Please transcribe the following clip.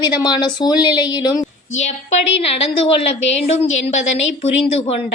விதமான சூழ்நிலையிலும் எப்படி நடந்து கொள்ள வேண்டும் என்பதனை புரிந்து கொண்டான்.